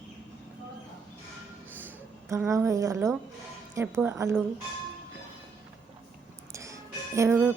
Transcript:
ভাঙা হয়ে গেল। এরপর আলু এভাবে।